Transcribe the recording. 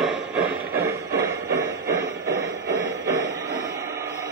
(no speech)